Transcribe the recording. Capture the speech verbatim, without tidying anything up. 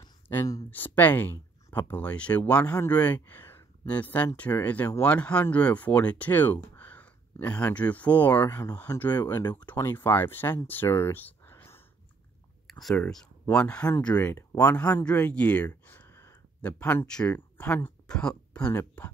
In Spain, population one hundred, the center is in one hundred forty-two, one hundred four, one hundred twenty-five sensors. one hundred, one hundred years. The puncher, punch, punch,